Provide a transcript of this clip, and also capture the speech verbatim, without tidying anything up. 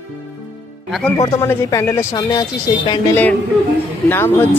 এখন বর্তমানে যে প্যান্ডেলের সামনে আছি সেই প্যান্ডেলের নাম হচ্ছে।